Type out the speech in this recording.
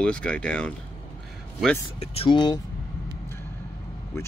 This guy down with a tool, which